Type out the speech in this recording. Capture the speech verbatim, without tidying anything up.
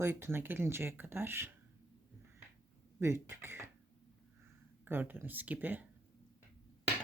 Boyutuna gelinceye kadar büyüttük. Gördüğünüz gibi.